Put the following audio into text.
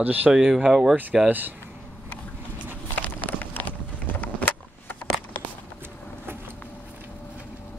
I'll just show you how it works, guys.